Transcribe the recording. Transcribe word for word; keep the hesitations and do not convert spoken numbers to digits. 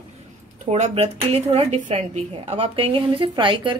थोड़ा व्रत के लिए थोड़ा डिफरेंट भी है। अब आप कहेंगे हम इसे फ्राई कर।